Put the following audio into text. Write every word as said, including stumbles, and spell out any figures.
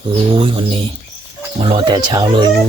โอ้ยวันนี้ มารอแต่เช้าเลย